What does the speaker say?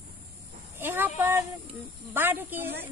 यहाँ पर बाढ़ के।